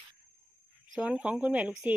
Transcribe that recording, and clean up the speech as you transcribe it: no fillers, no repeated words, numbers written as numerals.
สวนของคุณแม่ลูกศิ